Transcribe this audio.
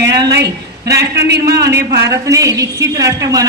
પ્રેરણા લઈ રાષ્ટ્ર નિર્માણ અને ભારતને વિકસિત રાષ્ટ્ર બનાવવા.